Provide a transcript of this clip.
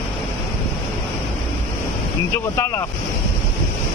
무조건 따라.